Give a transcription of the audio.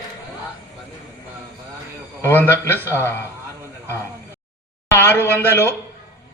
100 plus 600.